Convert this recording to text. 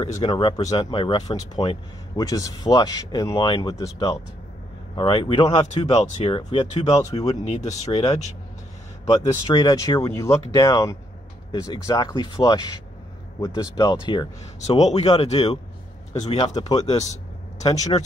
Is going to represent my reference point, which is flush in line with this belt. All right, we don't have two belts here. If we had two belts, we wouldn't need this straight edge. But this straight edge here, when you look down, is exactly flush with this belt here. So what we got to do is we have to put this tensioner.